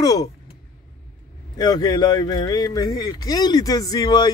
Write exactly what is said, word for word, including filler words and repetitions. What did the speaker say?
برو. اوکی لای خیلی تو زیبایی.